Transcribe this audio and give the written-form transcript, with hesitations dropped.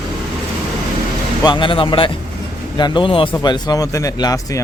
അപ്പോൾ അങ്ങനെ നമ്മുടെ 2-3 ദിവസം പരിശ്രമത്തിന് ലാസ്റ്റ്.